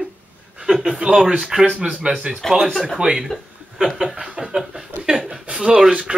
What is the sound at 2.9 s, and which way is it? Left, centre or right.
Speech, centre.